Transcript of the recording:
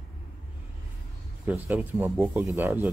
Percebe-se uma boa qualidade da